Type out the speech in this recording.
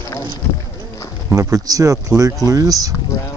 На пути от Лейк Луиз.